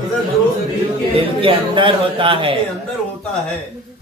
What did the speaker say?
जो दिल के अंदर होता है। के अंदर होता है।